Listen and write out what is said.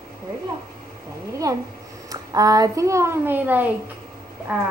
Here we go. Playing it again. I think I only made like